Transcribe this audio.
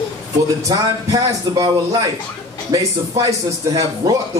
For the time past of our life may suffice us to have wrought the